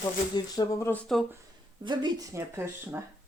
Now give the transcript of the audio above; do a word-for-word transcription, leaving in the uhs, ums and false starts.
Powiedzieć, że po prostu wybitnie pyszne.